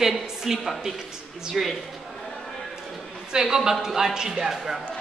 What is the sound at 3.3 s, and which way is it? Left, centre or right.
A woman's voice, centre.